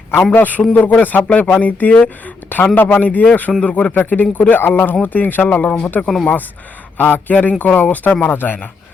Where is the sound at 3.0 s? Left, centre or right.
Left.